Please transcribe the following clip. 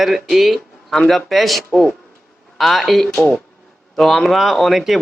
ই, হামজা পেশ ও, আ ই ও। তো আমরা অনেকে